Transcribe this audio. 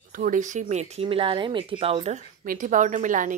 थोड़ी सी मेथी मिला रहे हैं, मेथी पाउडर। मेथी पाउडर मिलाने।